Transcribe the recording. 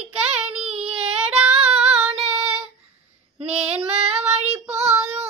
நீ ஏடான நேர்ம வழி போதும்.